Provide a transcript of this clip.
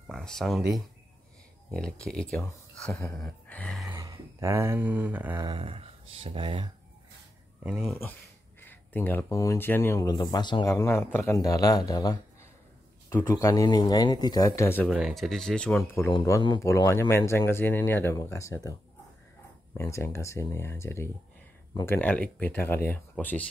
Pasang di LGX yo. Dan sudah ya. Ini tinggal penguncian yang belum terpasang karena terkendala adalah dudukan ininya ini tidak ada sebenarnya. Jadi dia cuma bolong doang, cuma bolongannya menceng ke sini, ini ada bekasnya tuh, menceng ke sini ya. Jadi mungkin LX beda kali ya posisi.